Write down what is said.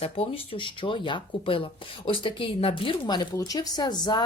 Повністю, що я купила. Ось такий набір у мене получився за.